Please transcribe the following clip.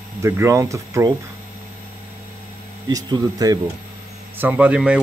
The ground of probe is to the table. Somebody may